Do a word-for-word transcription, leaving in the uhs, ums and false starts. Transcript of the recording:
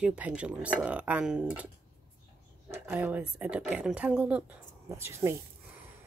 Few pendulums though, and I always end up getting them tangled up. That's just me.